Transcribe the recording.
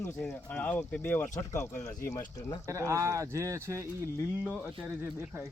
છે. આ વખતે બે વાર છંટકાવ કરેલા જી માસ્ટરના. અત્યારે આ જે છે એ લીલો અત્યારે જે દેખાય.